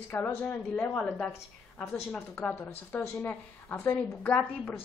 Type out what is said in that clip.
Καλός, δεν τη λέγω, αλλά εντάξει. Αυτός είναι αυτοκράτορας. Αυτό είναι η Bugatti μπροστά.